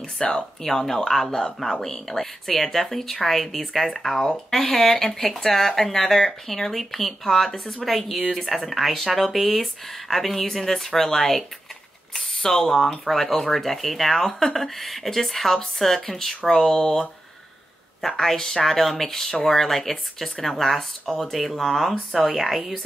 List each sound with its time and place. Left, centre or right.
0.2 s speech: left
0.6 s a woman's voice: centre
18.1 s speech: centre
21.2 s a woman's voice: centre